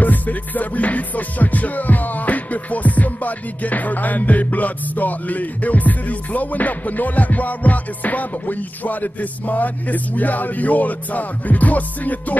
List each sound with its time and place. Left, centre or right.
0.0 s music: left